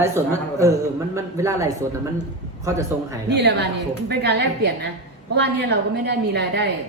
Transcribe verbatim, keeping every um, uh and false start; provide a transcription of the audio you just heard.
ไลฟ์สดมันเออเออมันมันเวลาไลฟ์สดนะมันเขาจะส่งให้ นี่แหละมานี่มันเป็นการแลกเปลี่ยนนะ เพราะว่าเนี่ยเราก็ไม่ได้มีรายได้